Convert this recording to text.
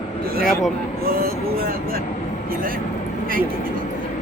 นี่ครับผม เออกูเพื่อนกินเลยไงกินกิน